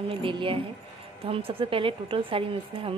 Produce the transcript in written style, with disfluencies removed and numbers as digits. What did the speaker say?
हमने ले लिया है। तो हम सबसे पहले टोटल साड़ी में से हम